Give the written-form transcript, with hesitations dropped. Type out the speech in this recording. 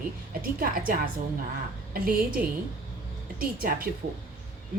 အဓိကအကြဆုံးကအလေးချိန်အတိအကျဖြစ်ဖို့။